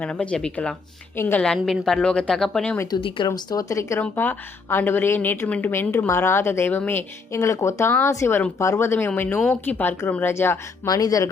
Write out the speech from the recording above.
நம்ம ஜெபிக்கலாம். எங்கள் அன்பின் பரலோக தகப்பனே, உம்மை துதிக்கிறோம், ஸ்தோத்தரிக்கிறோம்ப்பா. ஆண்டவரே, நேற்றும் இன்றும் என்று மாறாத தெய்வமே, எங்களுக்கு ஒத்தாசை வரும் பர்வதமே, உம்மை நோக்கி பார்க்கிறோம் ராஜா. மனிதர்கள்.